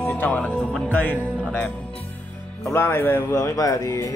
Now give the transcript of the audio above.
Bên trong là cái vân cây rất là đẹp. Cặp loa này về vừa mới về thì.